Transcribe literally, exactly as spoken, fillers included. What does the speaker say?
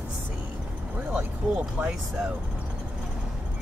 See. Really cool place though.